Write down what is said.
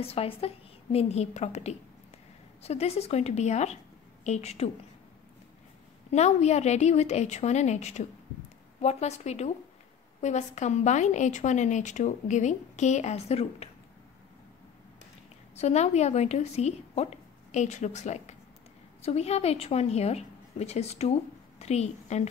Satisfies the MinHeap property. So this is going to be our H2. Now we are ready with H1 and H2. What must we do? We must combine H1 and H2, giving K as the root. So now we are going to see what H looks like. So we have H1 here, which is 2, 3 and